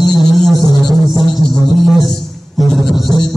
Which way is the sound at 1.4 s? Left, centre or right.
Right.